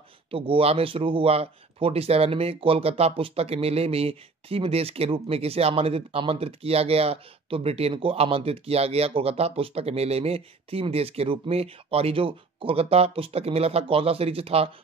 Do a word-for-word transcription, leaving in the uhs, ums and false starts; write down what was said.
तो गोवा में शुरू हुआ। सत्तावन में कोलकाता पुस्तक मेले में थीम देश के रूप में किसे आमंत्रित आमंत्रित किया गया? तो ब्रिटेन को आमंत्रित किया गया कोलकाता पुस्तक मेले में थीम देश के रूप में। और ये जो कोलकाता पुस्तक मेला था कौन सा सीरीज था?